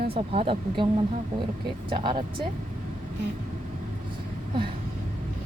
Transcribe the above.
바다 구경만 하고 이렇게 있자. 알았지? 응.